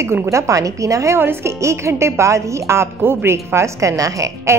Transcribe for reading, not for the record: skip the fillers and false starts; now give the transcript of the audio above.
गुनगुना पानी पीना है और इसके 1 घंटे बाद ही आपको ब्रेकफास्ट करना है।